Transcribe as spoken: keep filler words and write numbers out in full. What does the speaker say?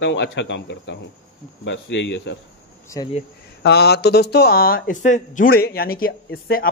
हूँ, अच्छा काम करता हूँ, बस यही है सर। चलिए, तो दोस्तों इससे जुड़े यानी कि इससे।